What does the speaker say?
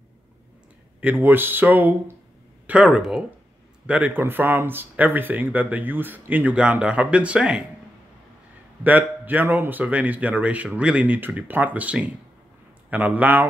It was so terrible that it confirms everything that the youth in Uganda have been saying, that General Museveni's generation really need to depart the scene and allow